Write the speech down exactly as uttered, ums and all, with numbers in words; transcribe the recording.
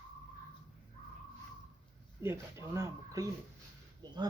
เรียกการ์ดแถวหน้าบวกครีบวกห้า